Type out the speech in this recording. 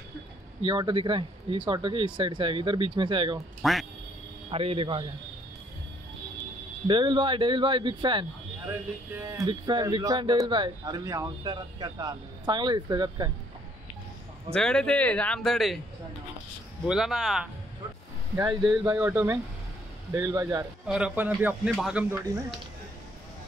ये ऑटो दिख रहा है, इस ऑटो के इस साइड से आएगा, इधर बीच में से आएगा वो। अरे ये देखो आ गया डेविल भाई, डेविल भाई, big fan, big fan, big fan devil भाई। अरे मी अवसरात कसा आलो? चांगलं दिसतं, त्यात काय जड आहे ते, जाम जड आहे। बोला ना गाइस, डेविल भाई ऑटो में डेविल भाई जा रहे और अपन अभी अपने भागम दौड़ी में।